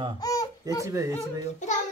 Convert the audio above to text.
یه چی به، یه چی به.